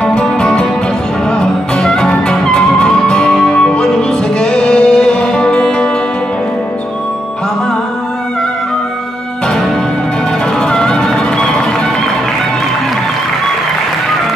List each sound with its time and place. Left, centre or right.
0.0 s music: centre
10.6 s music: centre